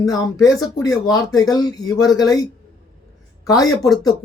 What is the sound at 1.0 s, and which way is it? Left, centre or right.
Speech, centre.